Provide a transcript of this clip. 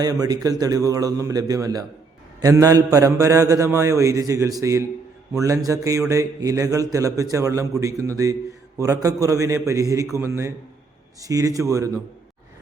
Medical തെളിവുകളൊന്നും ലഭ്യമല്ല. എന്നാൽ പരമ്പരാഗതമായ വൈദ്യചികിത്സയിൽ മുള്ളൻചക്കയുടെ ഇലകൾ തിളപ്പിച്ച വെള്ളം കുടിക്കുന്നത് ഉറക്കക്കുറവിനെ പരിഹരിക്കുമെന്ന് ശീലിച്ചുപോരുന്നു.